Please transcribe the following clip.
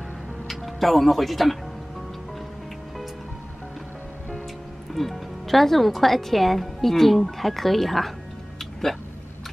待会我们回去再买。主要是5块钱一斤，还可以哈。对。